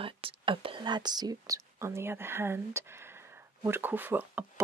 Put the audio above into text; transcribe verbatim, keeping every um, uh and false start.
But a plaid suit, on the other hand, would call for a